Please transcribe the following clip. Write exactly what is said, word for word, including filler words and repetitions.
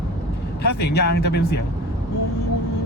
ถ้าเสียงยางจะเป็นเสียง